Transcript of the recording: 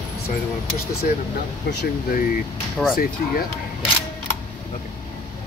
So I don't want to push this in. I'm not pushing the safety yet. Yeah. Okay.